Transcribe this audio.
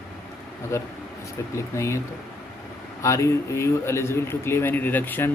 अगर इस पर क्लिक नहीं है तो। Are you eligible to claim any deduction?